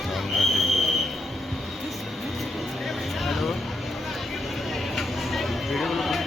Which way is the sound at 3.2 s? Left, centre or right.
Centre.